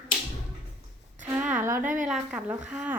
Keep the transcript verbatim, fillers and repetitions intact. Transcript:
ค่ะ เราได้เวลากลับแล้วค่ะ